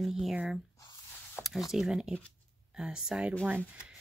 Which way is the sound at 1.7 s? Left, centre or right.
Centre.